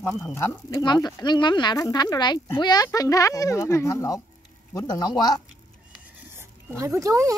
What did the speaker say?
Mắm thần thánh. Nước mắm nào thần thánh đâu đây? Muối ớt thần thánh. Muối ớt thần thánh lộn. Quýnh thần nóng quá. Mời cô chú nha.